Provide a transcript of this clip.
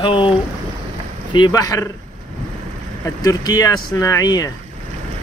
في بحر التركية الصناعية.